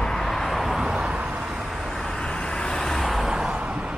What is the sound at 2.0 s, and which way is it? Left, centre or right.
Vehicle, centre.